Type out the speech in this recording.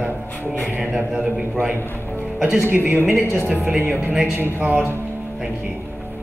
Put your hand up, that'll be great. I'll just give you a minute just to fill in your connection card. Thank you.